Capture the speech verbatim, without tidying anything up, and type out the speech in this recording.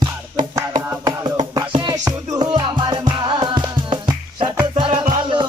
স্বার্থ ছাড়া ভালোবাসে শুধু আমার মা, স্বার্থ ছাড়া ভালো।